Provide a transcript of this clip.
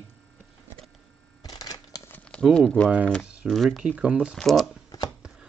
Uruguay, Ricky Combo Spot.